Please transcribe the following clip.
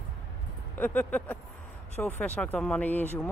Zo ver zou ik dan maar niet inzoomen.